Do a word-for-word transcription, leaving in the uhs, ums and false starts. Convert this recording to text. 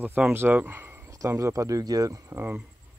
The thumbs up, thumbs up I do get. Um,